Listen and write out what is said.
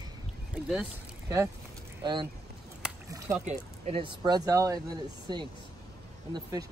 Like this, okay? And chuck it, and it spreads out and then it sinks. And the fish